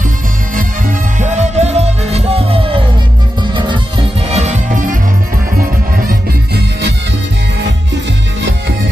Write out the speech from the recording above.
Pero qué bonito.